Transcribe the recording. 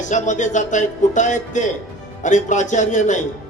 कशामध्ये जात आहेत, कुठं आहेत ते? अरे प्राचार्य नाही.